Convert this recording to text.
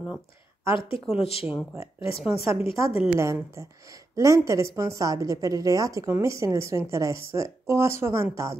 Articolo 5. Responsabilità dell'ente. L'ente è responsabile per i reati commessi nel suo interesse o a suo vantaggio.